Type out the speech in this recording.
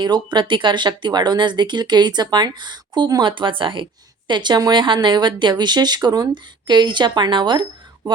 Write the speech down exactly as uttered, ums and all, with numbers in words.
रोगप्रतिकारशक्ती वाढवण्यास देखील केळीचं पान खूप महत्त्वाचं आहे. त्याच्यामुळे हा नैवेद्य विशेष करून केळीच्या पानावर.